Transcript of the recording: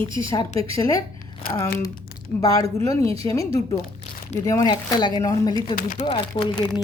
নিয়েছি সার্ফ এক্সেলের বারগুলো নিয়েছি আমি দুটো, যদি আমার একটা লাগে নর্মালি তো দুটো। আর কোলগেট।